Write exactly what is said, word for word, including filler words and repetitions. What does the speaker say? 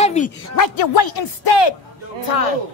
Heavy, like your weight instead. Time.